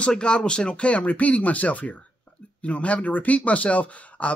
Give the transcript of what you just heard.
Like God was saying, okay, I'm repeating myself here. You know, I'm having to repeat myself.